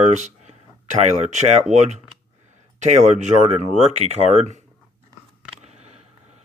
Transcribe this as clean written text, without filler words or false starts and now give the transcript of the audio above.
Tyler Chatwood, Taylor Jordan rookie card.